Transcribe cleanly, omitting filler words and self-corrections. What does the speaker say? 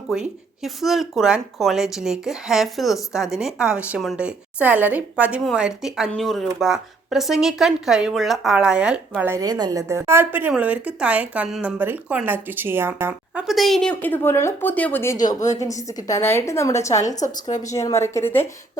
കുഴി ഹിഫ്ളുൽ ഖുറാൻ കോളേജിലേക്ക് ഹാഫിൽ ഉസ്താദിനെ ആവശ്യമുണ്ട്. സാലറി 13,500 രൂപ. പ്രസംഗിക്കാൻ കഴിവുള്ള ആളായാൽ വളരെ നല്ലത്. താല്പര്യമുള്ളവർക്ക് താഴെ കാണുന്ന നമ്പറിൽ കോൺടാക്റ്റ് ചെയ്യാം. അപ്പോൾ ഇനിയും ഇതുപോലുള്ള പുതിയ പുതിയ ജോബ് വേക്കൻസീസ് കിട്ടാനായിട്ട് നമ്മുടെ ചാനൽ സബ്സ്ക്രൈബ് ചെയ്യാൻ മറക്കരുത്.